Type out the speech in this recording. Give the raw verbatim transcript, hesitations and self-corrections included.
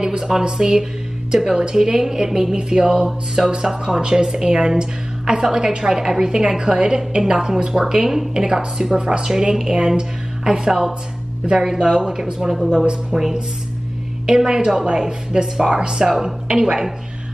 It was honestly debilitating. It made me feel so self-conscious, and I felt like I tried everything I could and nothing was working, and it got super frustrating, and I felt very low, like it was one of the lowest points in my adult life this far. So anyway,